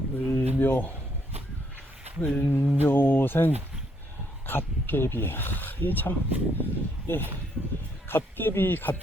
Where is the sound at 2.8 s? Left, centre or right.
Left.